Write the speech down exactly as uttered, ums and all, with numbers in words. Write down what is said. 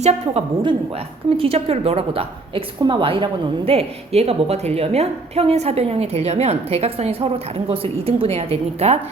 D좌표가 모르는 거야. 그러면 D좌표를 뭐라고 놔? x, y라고 넣는데 얘가 뭐가 되려면, 평행사변형이 되려면 대각선이 서로 다른 것을 이등분해야 되니까.